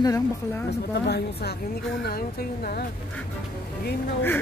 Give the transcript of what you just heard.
Na lang, bakla. Ano ba? Mas mataba yung sa akin. Ikaw na, yung sa'yo na. Game na.